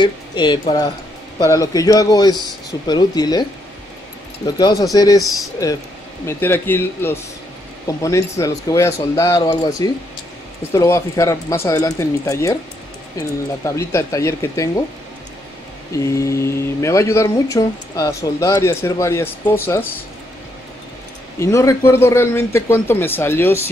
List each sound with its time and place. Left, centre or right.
0.0 s speech: centre
4.6 s speech: centre
13.7 s speech: centre
15.9 s speech: centre
21.4 s speech: centre